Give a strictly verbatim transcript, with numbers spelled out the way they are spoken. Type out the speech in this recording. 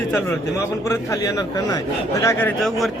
चालू राहते. मग आपण परत खाली येणार का नाही? तर काय करायचं? वरती.